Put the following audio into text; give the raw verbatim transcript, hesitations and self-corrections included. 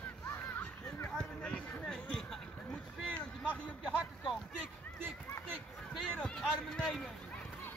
Neem je armen netjes mee. Het moet verend, je mag niet op je hakken komen. Tik, tik, tik. Verend, armen meenemen.